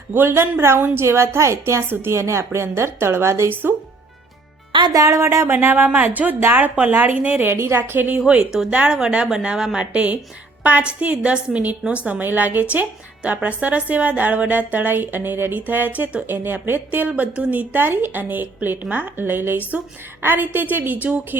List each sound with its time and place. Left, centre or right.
0.1 s a woman's voice: right
1.9 s a woman's voice: right
3.5 s a woman's voice: right
4.9 s a woman's voice: right
5.5 s a woman's voice: right
7.4 s a woman's voice: right
8.7 s a woman's voice: centre
16.3 s a woman's voice: right
17.8 s a woman's voice: right